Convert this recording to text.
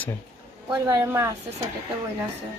পরিবারে মা আছে, ছোট একটা বোন আছে।